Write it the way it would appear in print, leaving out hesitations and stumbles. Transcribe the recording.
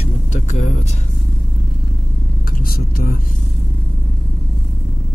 Вот такая вот красота.